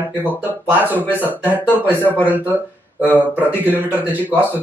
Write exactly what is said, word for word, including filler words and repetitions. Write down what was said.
हे फक्त पाच रुपये सत्याहत्तर पैशापर्यंत प्रति किलोमीटर त्याची कॉस्ट होती.